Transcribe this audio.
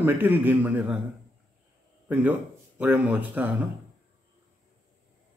Material gain பண்ணிடுறாங்க. இப்போ இங்கே ஒரே வச்சு தான் ஆகணும்.